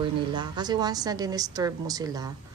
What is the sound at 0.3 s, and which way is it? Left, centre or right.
A woman's voice, centre.